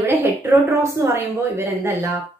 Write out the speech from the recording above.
ഇവിടെ ഹെട്രോട്രോഫ്സ് എന്ന് പറയുമ്പോൾ ഇവരെന്തല്ല?